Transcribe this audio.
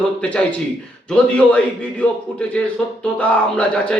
ধরতে চাইছি। যদিও এই ভিডিও ফুটেজের সত্যতা আমরা যাচাই।